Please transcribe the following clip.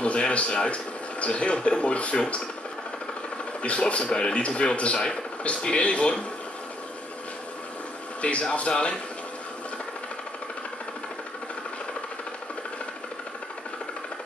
Renners eruit. Het is heel, heel mooi gefilmd. Je gelooft het bijna niet hoeveel het er zijn. Een Pirelli-vorm. Deze afdaling.